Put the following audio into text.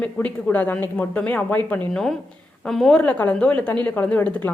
குடிக்கக்கூடாது. அன்னைக்கு மட்டுமே அவாய்ட் பண்ணிடணும். மோரில் கலந்தோ இல்லை தண்ணியில் கலந்தோ எடுத்துக்கலாம்.